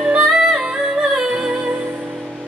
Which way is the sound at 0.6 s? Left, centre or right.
Centre.